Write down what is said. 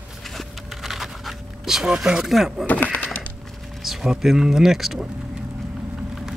Swap out that one. Swap in the next one.